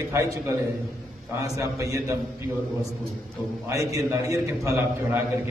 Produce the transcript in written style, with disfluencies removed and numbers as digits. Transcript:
खाई चुकल है, कहाँ से आप पाइए दम प्योर वस्तु। तो माई के नारियल के फल आप चढ़ा करके।